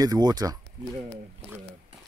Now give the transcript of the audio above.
The water. Yeah.